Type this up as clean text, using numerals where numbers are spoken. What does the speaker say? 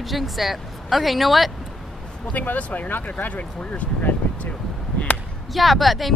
Jinx it. Okay, you know what? Well, think about it this way. You're not going to graduate in 4 years. You're going to graduate in 2. Yeah, but they